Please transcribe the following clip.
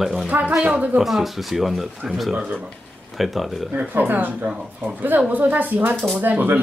他要这个吗？是喜欢的 hamster。太大这个。那个套进去刚好套。不是，我说他喜欢躲在里面。